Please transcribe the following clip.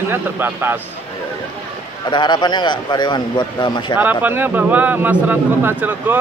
Terbatas. Ada harapannya nggak Pak Dewan buat masyarakat? Harapannya bahwa masyarakat Kota Cilegon.